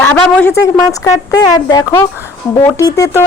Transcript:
বাবা বসেছে মাছ কাটতে, আর দেখো বটিতে তো।